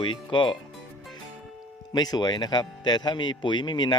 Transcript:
ยก็ ไม่สวยนะครับ แต่ถ้ามีปุ๋ยไม่มีน้